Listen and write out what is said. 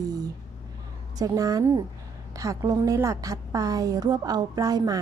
จากนั้นถักลงในหลักถัดไปรวบเอาปลายไห